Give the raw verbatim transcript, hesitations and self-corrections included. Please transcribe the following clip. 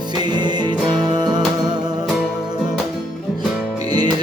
Fidan. Bir.